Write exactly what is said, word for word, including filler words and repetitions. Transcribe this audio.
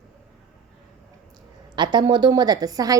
आता मधोमध आता सहा.